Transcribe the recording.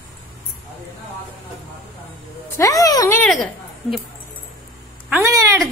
ஏய், அங்கே எடுக்க, இங்க அங்கே.